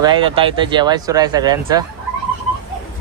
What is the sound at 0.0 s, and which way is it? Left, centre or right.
Speech, centre.